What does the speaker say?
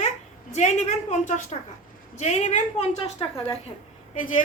যেই নেবেন 50 টাকা, যেই নেবেন 50 টাকা। দেখেন এই যে।